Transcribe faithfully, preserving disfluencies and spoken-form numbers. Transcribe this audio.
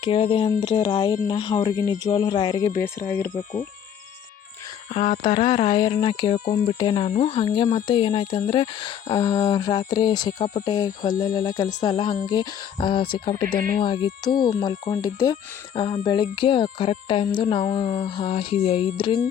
ಕೇಳಿದೆ ಅಂದರೆ ರಾಯರನ್ನ, ಅವ್ರಿಗೆ ನಿಜವಾಗ್ಲೂ ರಾಯರಿಗೆ ಬೇಸರ ಆಗಿರಬೇಕು. ಆ ಥರ ರಾಯರನ್ನ ಕೇಳ್ಕೊಂಬಿಟ್ಟೆ ನಾನು. ಹಾಗೆ ಮತ್ತು ಏನಾಯ್ತಂದರೆ, ರಾತ್ರಿ ಸಿಕ್ಕಾಪಟ್ಟೆ ಹೊಲದಲ್ಲೆಲ್ಲ ಕೆಲಸ ಅಲ್ಲ, ಹಾಗೆ ಸಿಕ್ಕಾಪಟ್ಟೆ ದಣು ಆಗಿತ್ತು, ಮಲ್ಕೊಂಡಿದ್ದೆ. ಬೆಳಗ್ಗೆ ಕರೆಕ್ಟ್ ಟೈಮ್ದು ನಾವು ಇದರಿಂದ.